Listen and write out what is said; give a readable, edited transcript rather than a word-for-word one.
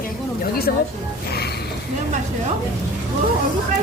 여기서 매운맛이에요?